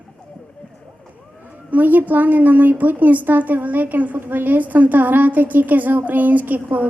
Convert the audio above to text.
Мої плани на майбутнє — стати великим футболістом та грати тільки за український клуб.